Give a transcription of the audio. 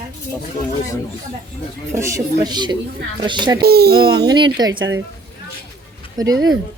Fresh fresh fresh. ഓ, അങ്ങനെ എടുത്ത് കഴിച്ചാൽ മതി. ഒരു.